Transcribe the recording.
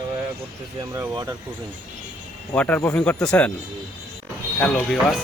করতেছি আমরা water proofing. Water proofing করতেছেন? Hello viewers,